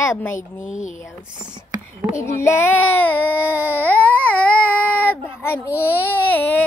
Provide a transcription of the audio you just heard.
Love my nails. I love. I'm in.